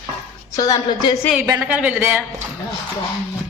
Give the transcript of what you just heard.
So దాంట్లో వచ్చేసి బెండకాయలు వెళ్ళిదే.